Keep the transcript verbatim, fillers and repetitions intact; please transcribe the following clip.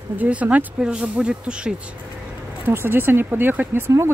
Надеюсь, она теперь уже будет тушить. Потому что здесь они подъехать не смогут.